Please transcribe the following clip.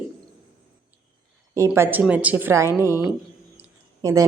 ఈ పచ్చిమిర్చి ఫ్రైని ఏదైనా.